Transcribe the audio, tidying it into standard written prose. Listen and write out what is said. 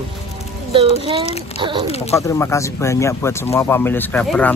Tuhan. Pokok terima kasih banyak buat semua family subscriber.